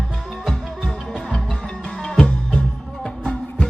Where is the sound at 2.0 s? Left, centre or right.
Centre.